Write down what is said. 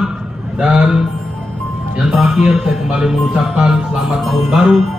Dan yang terakhir, saya kembali mengucapkan selamat tahun baru.